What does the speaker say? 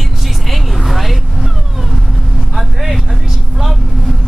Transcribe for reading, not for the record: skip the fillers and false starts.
She's hanging, right? I think she's floating.